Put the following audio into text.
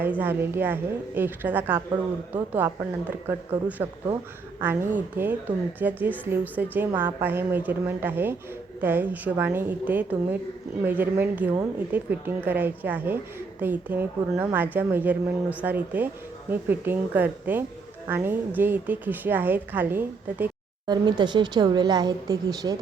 झालेली आहे. एक्स्ट्राचा कापड उरतो, तो आपण नंतर कट करू शकतो. आणि इथे तुमच्या जे स्लीव्सचं जे माप आहे, मेजरमेंट आहे, त्या हिशोबाने इथे तुम्ही मेजरमेंट घेऊन इथे फिटिंग करायची आहे. तर इथे मी पूर्ण माझ्या मेजरमेंटनुसार इथे मी फिटिंग करते. आणि जे इथे खिशे आहेत खाली, तर ते तर मी तसेच ठेवलेले आहेत ते खिशे.